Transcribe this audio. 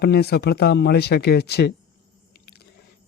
આપણને સફળતા મળી શકે છે.